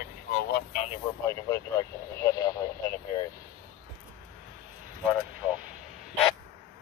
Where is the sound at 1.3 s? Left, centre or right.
Centre.